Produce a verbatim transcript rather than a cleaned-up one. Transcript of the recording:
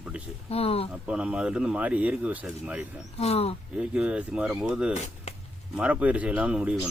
போட்டுச்சு. ஆ. அப்போ நம்ம அதிலிருந்து மாறி இயற்கை விவசாயத்துக்கு மாறிட்டேன். ஆ. இயற்கை விவசாயத்துக்கு மாறும்போது மரப்பயிர் செய்யலாம்னு முடிவு.